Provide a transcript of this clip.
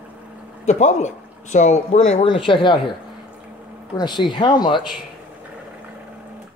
The public. So we're gonna check it out here. We're gonna see how much.